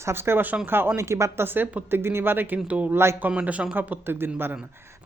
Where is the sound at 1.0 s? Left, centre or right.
Right.